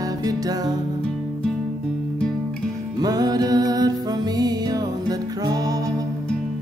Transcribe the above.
Have you done? Murdered for me on that cross.